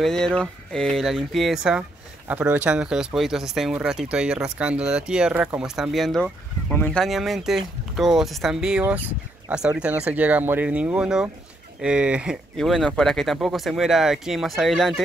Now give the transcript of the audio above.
Bebedero, la limpieza, aprovechando que los pollitos estén un ratito ahí rascando la tierra, como están viendo, momentáneamente todos están vivos, hasta ahorita no se llega a morir ninguno. Y bueno, para que tampoco se muera aquí más adelante.